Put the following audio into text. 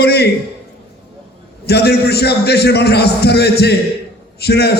করি যাদের উপর সব দেশের মানুষের আস্থা রয়েছে, সেটা।